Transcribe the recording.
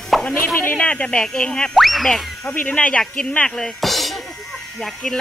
วันนี้พี่ลีน่าจะแบกเองครับ แบกเพราะพี่ลีน่าอยากกินมากเลย อยากกิน